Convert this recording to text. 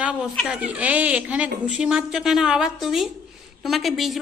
অবস্থা। এই এখানে ঘুষি মারছো কেন আবার তুমি? তোমাকে 20।